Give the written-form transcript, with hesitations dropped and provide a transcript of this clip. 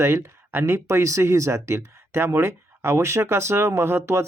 जाईल आणि पैसेही जातील. त्यामुळे आवश्यक असं महत्त्वाचं.